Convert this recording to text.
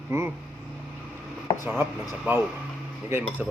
Sarap ng sabaw. Hindi kayo magsabaw.